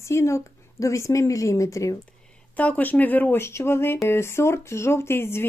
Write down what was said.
Насінок до 8 мм. Також ми вирощували сорт жовтий дзвін.